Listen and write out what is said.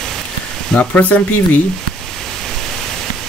Now press MPV.